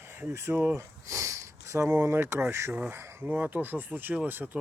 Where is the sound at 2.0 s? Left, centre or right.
Right.